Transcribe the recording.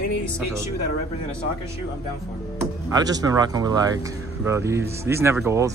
Any skate shoe that'll represent a soccer shoe, I'm down for. I've just been rocking with like, bro, these never go old.